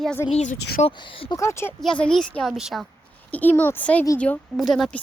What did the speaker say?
Я залізу чи що. Ну, короче, я заліз, я обіцяв. І именно це відео буде на 50.